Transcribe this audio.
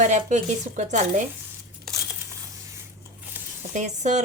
बऱ्यापैकी सुकं चाललंय. आता हे.